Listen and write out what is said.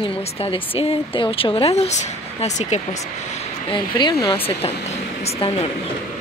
Mínimo está de 7, 8 grados, así que pues el frío no hace tanto, está normal.